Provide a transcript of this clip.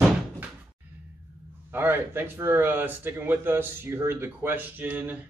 All right, thanks for sticking with us. You heard the question.